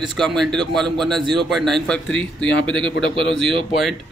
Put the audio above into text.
इसका हमको एंटीलॉग मालूम करना है 0.953, तो यहाँ पे देखिए पुटअप कर रहा हूँ।